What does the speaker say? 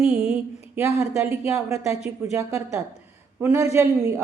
या हरतालिका व्रताची पूजा करतात. पुनर्जन्मी.